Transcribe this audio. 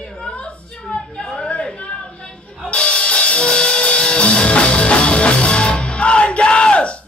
Angus!